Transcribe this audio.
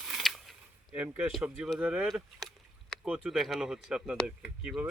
এমকে সবজি বাজারের কচু দেখানো হচ্ছে আপনাদেরকে কিভাবে।